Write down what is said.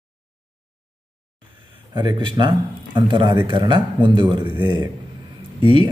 ಹರೇ ಕೃಷ್ಣ. ಅಂತರಾಧಿಕರಣ ಮುಂದುವರೆದಿದೆ. ಈ.